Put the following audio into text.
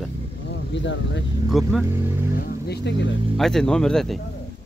Bedarlash. Ko'pmi? Nechta kerak? Ayting, nomerni ayting.